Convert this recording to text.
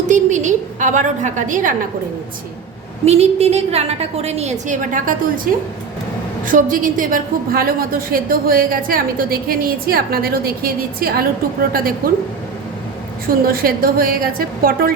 2-3 minute আবারও ঢাকা দিয়ে রান্না করে নিচ্ছি। মিনিট তিনেক রান্নাটা করে নিয়েছি, এবার ঢাকা তুলছি। সবজি কিন্তু এবার খুব ভালো মতো সেদ্ধ হয়ে গেছে। আমি তো দেখে নিয়েছি, আপনাদেরও দেখিয়ে দিচ্ছি। আলুর টুকরোটা দেখুন সুন্দর সেদ্ধ হয়ে গেছে। পটল।